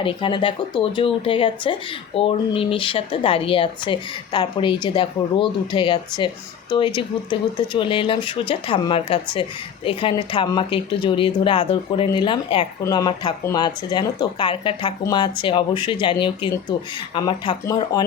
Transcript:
আর এখানে দেখো তোজো উঠে গেছে, ওর মিমির সাথে দাঁড়িয়ে আছে। তারপরে এই যে দেখো রোদ উঠে গেছে। তো এই যে ঘুরতে ঘুরতে চলে এলাম সোজা ঠাম্মার কাছে। এখানে ঠাম্মাকে একটু জড়িয়ে ধরে আদর করে নিলাম। এখনও আমার ঠাকুমা আছে, জানো তো? কার কার ঠাকুমা আছে অবশ্যই জানিও কিন্তু। আমার ঠাকুমার অনেক।